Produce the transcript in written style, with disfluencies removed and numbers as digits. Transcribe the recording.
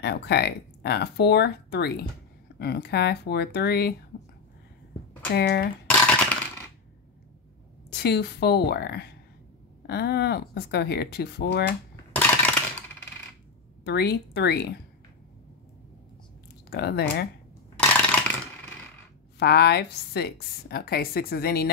Okay, 4, 3. Okay, 4, 3. There. 2, 4. Let's go here. 2, 4. 3, 3. Let's go there. 5, 6. Okay, 6 is any